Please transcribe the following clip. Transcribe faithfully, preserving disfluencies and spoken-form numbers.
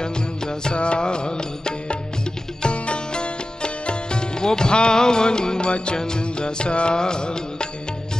रसाल के, वो भावन वचन रसाल के।